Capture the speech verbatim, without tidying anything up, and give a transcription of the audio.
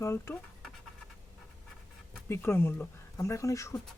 Two বিক্রয় মূল্য। আমরা এখন এই।